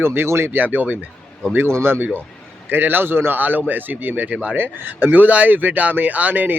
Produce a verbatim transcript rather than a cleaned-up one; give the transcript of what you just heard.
တော့မေးခွန်းလေးပြန်ပြောပေးမယ်ဟိုမေးခွန်းမမှတ်မိတော့ကဲဒီလောက်ဆိုရင်တော့အားလုံးပဲအဆင်ပြေမယ်ထင်ပါတယ်အမျိုးသားရေးဗီတာမင်အားနည်းနေ။